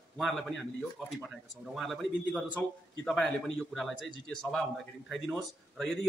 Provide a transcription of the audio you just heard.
उहाँहरूलाई पनि हामीले यो कपी पठाएका छौँ र उहाँहरूलाई पनि बिन्ती गर्दछौँ कि तपाईँहरूले पनि यो कुरालाई चाहिँ जिटिए सभा हुँदाखेरि उठाइदिनुहोस् र यदि।